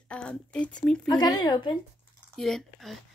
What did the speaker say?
It's me, Frida. I got it open. You did?